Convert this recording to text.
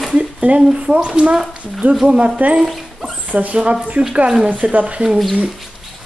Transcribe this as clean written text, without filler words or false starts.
Pleine forme de bon matin, ça sera plus calme cet après-midi.